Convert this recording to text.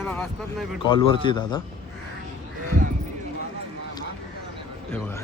कॉलवरती दादा. हे बघा.